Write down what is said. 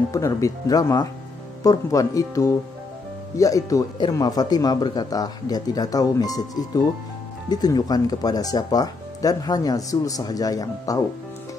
Penerbit drama perempuan itu, yaitu Erma Fatima, berkata dia tidak tahu mesej itu ditunjukkan kepada siapa dan hanya Zul sahaja yang tahu.